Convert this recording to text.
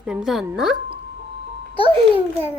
냄새 안 나? 또 냄새.